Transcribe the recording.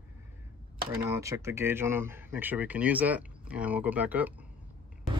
Right now, I'll check the gauge on them, make sure we can use that, and we'll go back up.